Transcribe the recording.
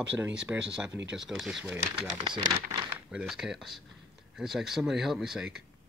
It and he spares his life and he just goes this way throughout the city where there's chaos. And it's like, somebody help me. It's like,